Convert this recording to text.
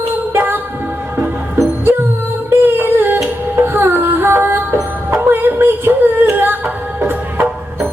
มดับ ยอมดิ้น หากไม่เชื่อ